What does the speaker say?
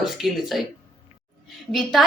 Ліцей. Вітаю!